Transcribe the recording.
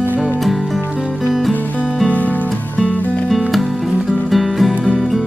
No.